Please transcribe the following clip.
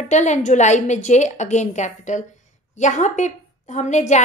And जुलाई में जे again capital. यहाँ पे हमने।